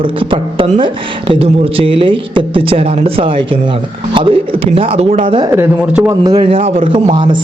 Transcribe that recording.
അവർക്ക് പെട്ടെന്ന് രതിമൂർച്ചയിലേക്ക് എത്തിച്ചേരാനായിട്ട് സഹായിക്കുന്നതാണ്. അത് പിന്നെ അതുകൂടാതെ രതിമൂർച്ച വന്നു കഴിഞ്ഞാൽ അവർക്ക്